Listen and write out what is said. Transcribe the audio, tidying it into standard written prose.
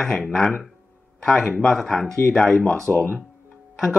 แห่งนั้น ถ้าเห็นว่าสถานที่ใดเหมาะสม ท่านก็